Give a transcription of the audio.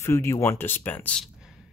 Food you want dispensed.